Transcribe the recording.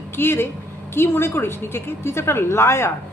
কে রে? কি মনে করিস নিজেকে? তুই তো একটা লায়ার।